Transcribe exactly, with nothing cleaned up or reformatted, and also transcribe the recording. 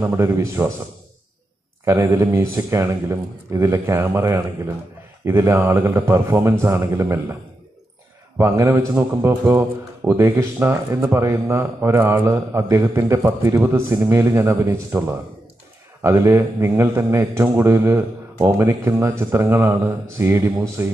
നമ്മുടെ ഒരു വിശ്വാസം. കാരണം ഇതിലെ മ്യൂസിക് ആണെങ്കിലും ഇതിലെ ക്യാമറ ആണെങ്കിലും ഇതിലെ ആളുകളുടെ പെർഫോമൻസ് ആണെങ്കിലും എല്ലാം. അപ്പം അങ്ങനെ വെച്ച് നോക്കുമ്പോൾ ഇപ്പോൾ ഉദയകൃഷ്ണ എന്ന് പറയുന്ന ഒരാൾ, അദ്ദേഹത്തിന്റെ പത്തിരുപത് സിനിമയിൽ ഞാൻ അഭിനയിച്ചിട്ടുള്ളതാണ്. അതിൽ നിങ്ങൾ തന്നെ ഏറ്റവും കൂടുതൽ ഓമനിക്കുന്ന ചിത്രങ്ങളാണ് C I D മൂസയും.